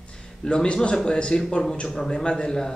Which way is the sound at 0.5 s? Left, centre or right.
Left.